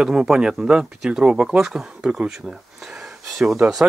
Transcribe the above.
Я думаю, понятно, да? 5-литровая баклажка прикрученная. Все, да.